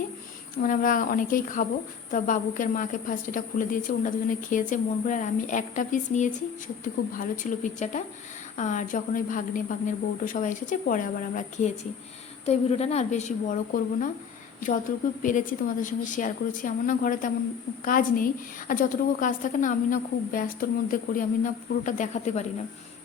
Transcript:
মানে আমরা অনেকেই খাবো। তো বাবুকে আর মাকে ফার্স্ট এটা খুলে দিয়েছে, ওনারা দুজনে খেয়েছে মন ভরে, আর আমি একটা পিস নিয়েছি। সত্যি খুব ভালো ছিল পিৎজাটা। আর যখন ওই ভাগ্নের বউটো সবাই এসেছে, পরে আবার আমরা খেয়েছি। তো এই ভিডিওটা না আর বেশি বড় করব না, যতটুকু পেরেছি তোমাদের সঙ্গে শেয়ার করেছি। আমার না ঘরে তেমন কাজ নেই, আর যতটুকু কাজ থাকে না আমি না খুব ব্যস্তর মধ্যে করি, আমি না পুরোটা দেখাতে পারি না।